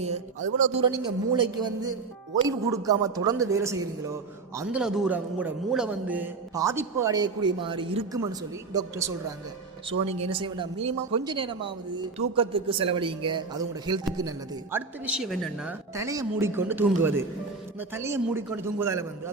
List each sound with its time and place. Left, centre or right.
0.8 s a man's voice: centre